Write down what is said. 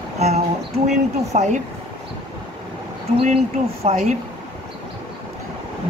2 into 5, 2 into 5।